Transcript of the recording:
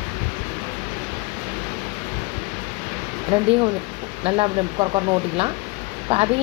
ரெண்டையும் கொஞ்சம் நல்லா அப்படி கொர கொரன்னு ஓட்டிக்கலாம். இப்போ அதையும்.